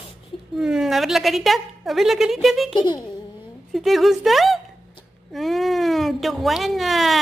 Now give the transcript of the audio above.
A ver la carita, a ver la carita, Vicky. ¿Sí te gusta? ¡Qué buena!